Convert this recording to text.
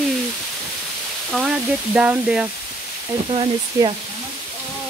I wanna get down there. Everyone is here.